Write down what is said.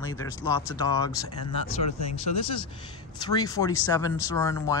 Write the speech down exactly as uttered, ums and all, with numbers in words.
There's lots of dogs and that sort of thing. So this is three forty-seven Sorauren.